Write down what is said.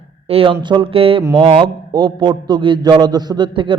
এই অঞ্চলকে মগ ও পর্তুগিজ জলদস্যুদের থেকে।